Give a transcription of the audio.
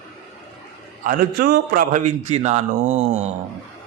అనుచూ ప్రభవించినాను.